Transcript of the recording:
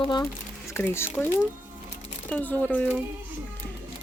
З кришкою прозорою.